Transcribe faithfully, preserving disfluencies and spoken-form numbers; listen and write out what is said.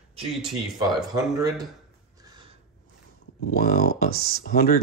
G T five hundred. Wow, a hundred.